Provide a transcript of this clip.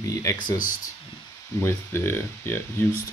Be accessed with the used